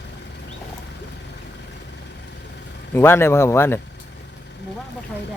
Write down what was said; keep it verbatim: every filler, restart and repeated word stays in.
หมู่บ้านได้บ่ครับหมู่บ้านเนี่ย หมู่บ้านบ่ค่อยได้